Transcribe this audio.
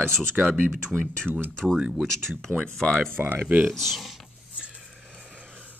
So it's got to be between 2 and 3, which 2.55 is.